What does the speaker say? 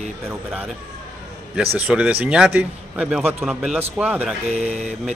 per operare. Gli assessori designati? Noi abbiamo fatto una bella squadra che mette